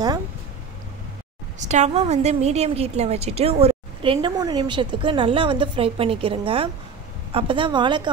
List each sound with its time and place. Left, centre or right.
1.6 s a woman's voice: right